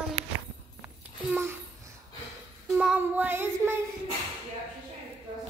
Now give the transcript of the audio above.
Mom, what is my...